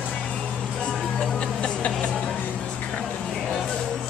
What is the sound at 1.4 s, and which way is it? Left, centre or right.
Music, centre.